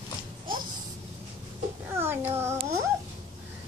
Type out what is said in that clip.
Oh no.